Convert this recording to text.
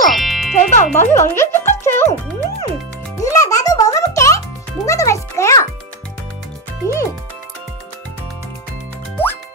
대박! 맛이 완전 똑같아요. 누나, 나도 먹어볼게. 뭐가 더 맛있을까요?